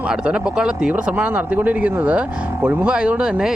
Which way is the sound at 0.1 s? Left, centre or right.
Centre.